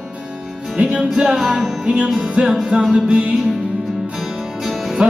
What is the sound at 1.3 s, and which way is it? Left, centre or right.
Music, centre.